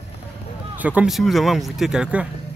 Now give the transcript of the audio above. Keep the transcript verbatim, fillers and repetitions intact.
C'est comme si vous avez envoûté quelqu'un.